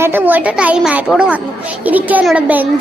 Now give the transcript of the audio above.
എന്നിട്ട് പോയിട്ട് ടൈം ആയപ്പോൾ ഇവിടെ വന്നു ഇരിക്കാനിവിടെ ബെഞ്ച്.